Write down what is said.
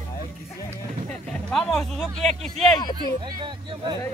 Vamos, Suzuki X100.